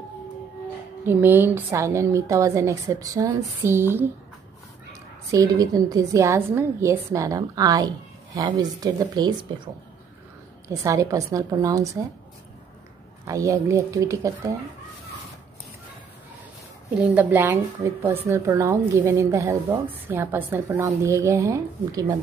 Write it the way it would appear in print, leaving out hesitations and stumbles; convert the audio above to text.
Remained silent. Meeta was an exception. She said with enthusiasm, "Yes, madam, I have visited the place before." ये सारे personal pronouns हैं। आइए अगली activity करते हैं। Fill in the blank with personal pronoun given in the help box. यहाँ personal pronoun दिए गए हैं, उनकी मदद।